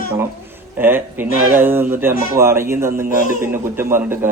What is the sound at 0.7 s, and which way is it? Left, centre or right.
Speech, centre.